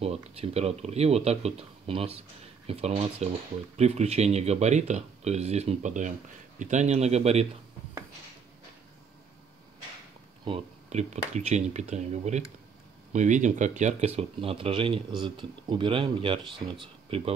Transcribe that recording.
Вот, температура. И вот так вот у нас информация выходит. При включении габарита, то есть здесь мы подаем питание на габарит. Вот, при подключении питания габарит мы видим, как яркость вот на отражение убираем, ярче становится.